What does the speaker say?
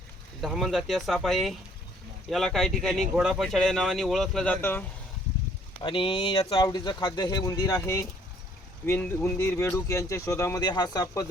धामण जातीय साप आहे. याला काही ठिकाणी घोडापछाड या नावाने ओळखलं जातं आणि याचं आवडीचं खाद्य हे उंदीर आहे. उंदीर, बेडूक यांच्या शोधामध्ये हा साप.